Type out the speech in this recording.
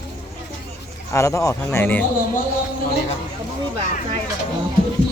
เราต้องออกทางไหนเนี่ย มีบาทใจ